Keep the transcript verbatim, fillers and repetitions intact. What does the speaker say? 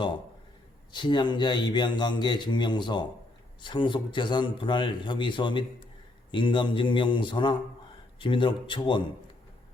친양자 입양관계 증명서, 상속재산 분할 협의서 및 인감증명서나 주민등록 초본.